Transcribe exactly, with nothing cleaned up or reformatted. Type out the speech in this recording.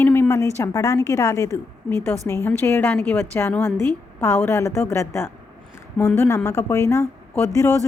నేను మిమ్మల్ని చంపడానికి రాలేదు, మీతో స్నేహం చేయడానికి వచ్చాను అంది పావురాలతో గ్రద్ద. ముందు నమ్మకపోయినా కొద్ది రోజులు.